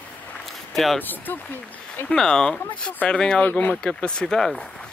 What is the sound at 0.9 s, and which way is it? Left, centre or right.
Speech, left.